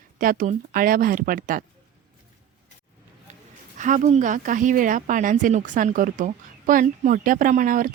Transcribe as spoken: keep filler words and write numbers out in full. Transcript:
त्यातून अळ्या बाहेर पडतात. हा भुंगा काही वेळा पानांचे नुकसान करतो, पण मोठ्या प्रमाणावर.